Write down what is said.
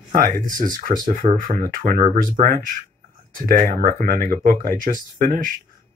Hi, this is Christopher from the Twin Rivers branch. Today I'm recommending a book I just finished.